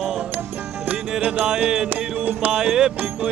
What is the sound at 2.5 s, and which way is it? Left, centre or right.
Music, right.